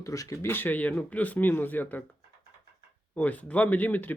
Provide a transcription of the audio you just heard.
Трошки більше є, ну плюс-мінус я так. Ось, 2 мм.